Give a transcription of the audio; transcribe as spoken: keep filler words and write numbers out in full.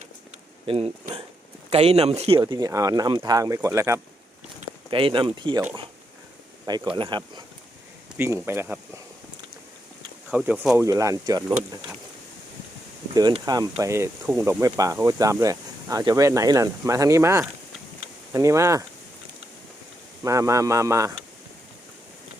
เป็น ไกด์นำเที่ยวที่นี่เอานำทางไปก่อนแล้วครับ ไกด์นำเที่ยว ไปก่อนแล้วครับ วิ่งไปแล้วครับ เขาจะเฝ้าอยู่ลานจอดรถนะครับ เดินข้ามไปทุ่งดอกไม้ป่าเขาก็จามด้วยเอาจะแวะไหนนั่นมาทางนี้มา ทางนี้มา มามามามา